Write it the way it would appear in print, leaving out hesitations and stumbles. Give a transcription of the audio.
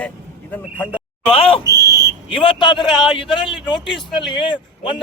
ಇದನ್ನು ಖಂಡ. ಇವತ್ತಾದ್ರೆ ಆ ಇದರಲ್ಲಿ ನೋಟಿಸ್ ನಲ್ಲಿ ಒಂದು.